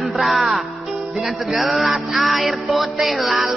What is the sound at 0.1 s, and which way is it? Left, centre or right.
Music, centre.